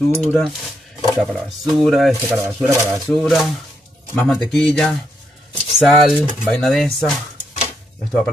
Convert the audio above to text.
Basura, esto va para la basura, esto para la basura, para la basura. Más mantequilla, sal, vaina de esa. Esto va para